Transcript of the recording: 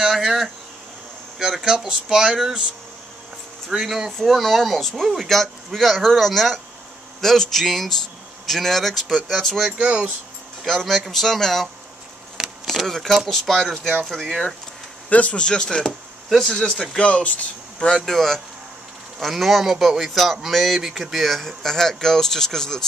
Out here, got a couple spiders, 4 normals. Woo, we got hurt on that. Those genes, genetics, but that's the way it goes. Got to make them somehow. So there's a couple spiders down for the year. This is just a ghost bred to a normal, but we thought maybe could be a het ghost just because of the